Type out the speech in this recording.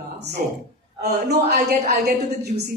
No. No, I'll get to the juicy.